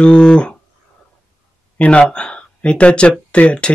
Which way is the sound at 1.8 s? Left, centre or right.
Centre.